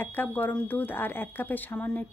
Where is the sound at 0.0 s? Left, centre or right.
Left.